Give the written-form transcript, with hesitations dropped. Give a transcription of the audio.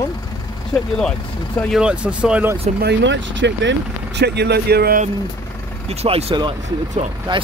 Check your lights. You turn your lights on, side lights and main lights. Check them. Check your tracer lights at the top. That's